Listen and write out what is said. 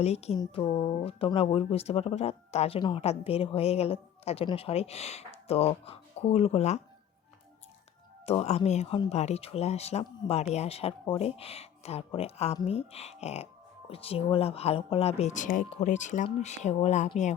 কিন্তু তোমরা বুঝতে পারবে না, তার জন্য হঠাৎ বের হয়ে গেল, তার জন্য সরি। তো কুলগোলা। তো আমি এখন বাড়ি চলে আসলাম। বাড়ি আসার পরে তারপরে আমি যেগুলা ভালো কলা বেছে করেছিলাম সেগুলো আমি।